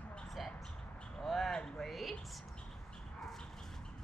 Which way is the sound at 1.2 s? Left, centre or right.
Centre.